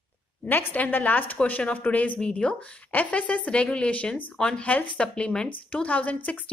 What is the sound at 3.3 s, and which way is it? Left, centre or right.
Speech, left.